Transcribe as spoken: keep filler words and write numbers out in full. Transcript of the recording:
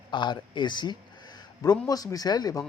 R A C BrahMos missile এবং।